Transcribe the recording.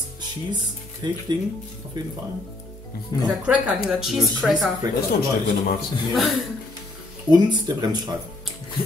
Cheesecake-Ding auf jeden Fall. Dieser Cracker, dieser Cheese Cracker. Da ist noch ein Stück, wenn du magst. Und der Bremsstreifen.